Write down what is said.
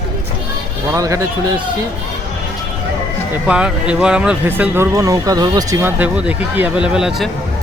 বড়ালঘাটে চলে এসেছি। এবার আমরা ভেসেল ধরবো, নৌকা ধরবো, স্টিমার দেখবো, দেখি কি অ্যাভেলেবেল আছে।